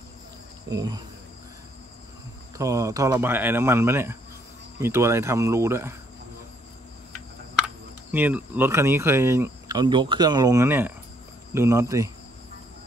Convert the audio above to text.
โอ้ ท่อระบายไอ้น้ำมันปะเนี่ย มีตัวอะไรทำรูด้วย นี่รถคันนี้เคยเอายกเครื่องลงนะเนี่ย ดูน็อตสิ